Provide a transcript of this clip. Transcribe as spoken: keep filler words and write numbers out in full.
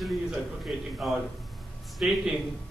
Is advocating or stating.